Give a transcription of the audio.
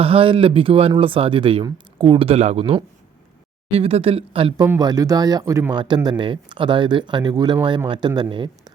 സഹായം ലഭിക്കുവാനുള്ള സാധ്യതയും കൂടുതലാകുന്നു. ജീവിതത്തിൽ അല്പം വലുതായ ഒരു മാറ്റം തന്നെ, അതായത് അനുകൂലമായ മാറ്റം തന്നെ.